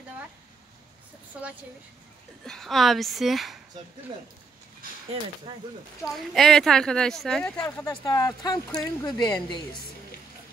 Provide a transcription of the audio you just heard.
De var. Sola çevir. Abisi. Evet. Evet arkadaşlar. Evet arkadaşlar, tam köyün göbeğindeyiz.